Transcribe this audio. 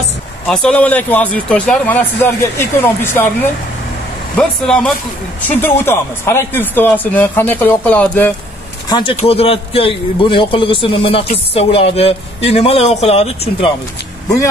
Assalomu alaykum, aziz yurtdoshlar. Mana sizlarga ekonom pechlarni bir sirama tushuntirib o'tamiz. Xarakteristikasini, qanday qilib yoqiladi, qancha kvadratga buni yoqilg'isini nima qilsa bo'ladi, nimalar yoqiladi tushuntiramiz. Bunga.